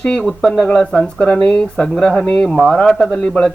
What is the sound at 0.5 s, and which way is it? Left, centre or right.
A man's voice, centre.